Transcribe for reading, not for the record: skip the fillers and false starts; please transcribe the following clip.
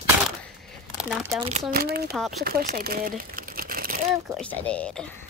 Knocked down some ring pops. Of course I did. Of course I did.